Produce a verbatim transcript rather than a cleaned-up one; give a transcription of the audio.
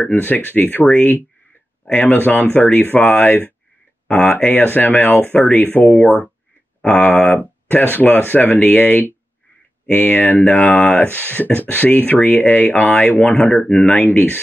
sixty-three, Amazon thirty-five, uh, A S M L thirty-four, uh, Tesla seventy-eight, and uh, C three A I one hundred ninety.